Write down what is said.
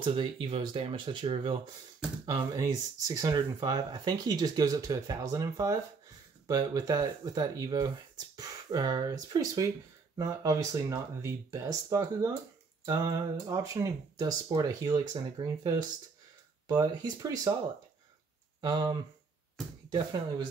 To the Evo's damage that you reveal. And he's 605. I think he just goes up to 1,005. But with that Evo, it's pretty sweet. Not obviously not the best Bakugan option. He does sport a Helix and a Green Fist, but he's pretty solid. He definitely was.